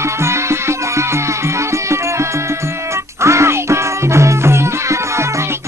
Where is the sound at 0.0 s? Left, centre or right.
Right.